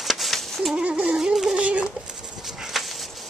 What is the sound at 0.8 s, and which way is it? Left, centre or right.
Speech, right.